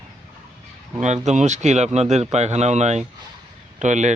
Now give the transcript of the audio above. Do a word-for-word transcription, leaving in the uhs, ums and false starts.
আপনার তো মুশকিল, আপনাদের পায়খানাও নাই, টয়লেট।